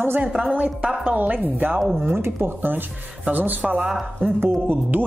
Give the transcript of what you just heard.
Vamos entrar numa etapa legal, muito importante. Nós vamos falar um pouco do